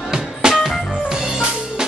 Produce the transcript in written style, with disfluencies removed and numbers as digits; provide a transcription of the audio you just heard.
(no speech)